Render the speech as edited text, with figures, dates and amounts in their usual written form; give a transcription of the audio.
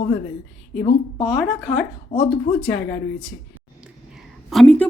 Movable এবং পা রাখার অদ্ভুত জায়গা রয়েছে। আমি তো।